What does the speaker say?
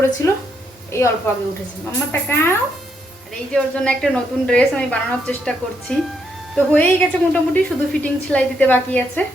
করেছিল, এই অল্প আগে উঠেছে। মাম্মা তাকাও। আর এই যে ওর জন্য একটা নতুন ড্রেস আমি বানানোর চেষ্টা করছি, তো হয়েই গেছে মোটামুটি, শুধু ফিটিং সেলাই দিতে বাকি আছে।